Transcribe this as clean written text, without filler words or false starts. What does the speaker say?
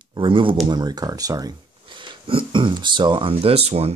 Removable memory card, sorry. So on this one,